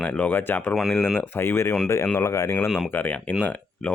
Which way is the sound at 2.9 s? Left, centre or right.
Left.